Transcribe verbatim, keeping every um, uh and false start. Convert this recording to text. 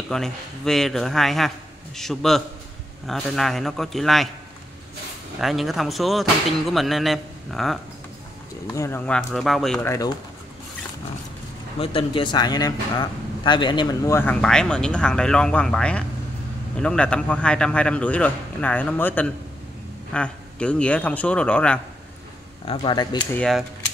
Coi này, vê rờ hai ha, Super. Đó, trên này thì nó có chữ like. Đấy, những cái thông số thông tin của mình anh em. Đó, chữ ra ngoài rồi bao bì đầy đủ. Đó, mới tinh chưa xài nha anh em. Đó, thay vì anh em mình mua hàng bãi mà những cái hàng Đài Loan của hàng bãi á thì nó là tầm khoảng hai trăm hai trăm rưỡi rồi, cái này nó mới tinh ha, chữ nghĩa thông số rồi rõ ràng. Đó, và đặc biệt thì.